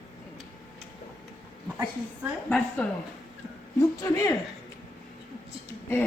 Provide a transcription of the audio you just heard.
맛있어요? 맛있어요. 육즙이. 예.